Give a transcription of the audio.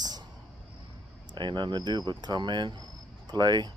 Ain't nothing to do but come in, play.